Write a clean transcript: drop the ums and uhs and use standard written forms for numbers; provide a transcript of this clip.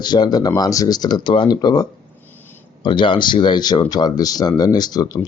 తండ్రి మానసిక స్థిరత్వాన్ని ప్రభా మరి ఝాన్సీ దయచేయమని ప్రార్థిస్తున్నాను. తండ్రి స్తోత్రం.